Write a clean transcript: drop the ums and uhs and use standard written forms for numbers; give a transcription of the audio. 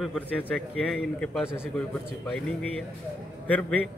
पर्चियाँ check किए हैं, इनके पास ऐसी कोई पर्ची पाई नहीं गई है। फिर भी।